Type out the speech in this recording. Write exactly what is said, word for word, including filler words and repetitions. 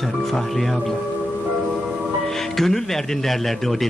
Sen Fahriye abla. Gönül verdin derlerdi o.